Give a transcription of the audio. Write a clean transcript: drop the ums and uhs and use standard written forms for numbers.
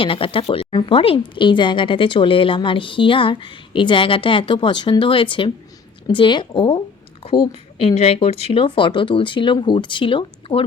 কেনাকাটা করলাম। পরে এই জায়গাটাতে চলে এলাম। আর হিয়ার এই জায়গাটা এত পছন্দ হয়েছে যে ও খুব এনজয় করছিল, ফটো তুলছিল, ঘুরছিল। ওর।